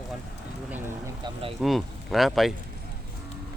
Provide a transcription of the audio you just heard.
ก่อน อยู่ในนี้ยังจำได้ นะไป